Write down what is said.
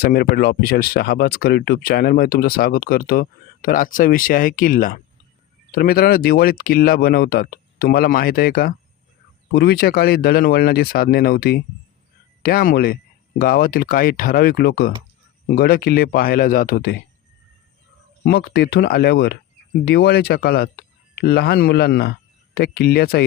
Sameer Patel official Shahabajkar YouTube चॅनलमध्ये तुमचं स्वागत करतो. तर आजचा विषय आहे किल्ला. तर मित्रांनो, दिवाळीत किल्ला बनवतात, तुम्हाला माहीत आहे का? पूर्वीच्या काळी दळणवळणाची साधने नव्हती, त्यामुळे गावातील काही ठराविक लोक गडकिल्ले पाहायला जात होते. मग तेथून आल्यावर दिवाळीच्या काळात लहान मुलांना त्या किल्ल्याचा.